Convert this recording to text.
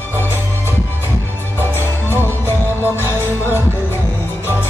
Mo tamo khaima kwlaikha.